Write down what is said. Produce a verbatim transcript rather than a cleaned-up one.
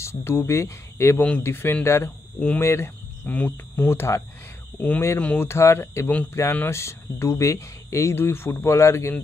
দুবে এবং ডিফেন্ডার উমের মুথার। উমের মুথার এবং প্রিয়াংশ দুবে, এই দুই ফুটবলার কিন্তু।